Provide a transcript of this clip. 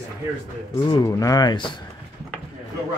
Here's this. Ooh, nice.